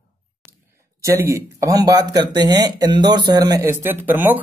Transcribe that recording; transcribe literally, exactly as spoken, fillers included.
चलिए अब हम बात करते हैं इंदौर शहर में स्थित प्रमुख।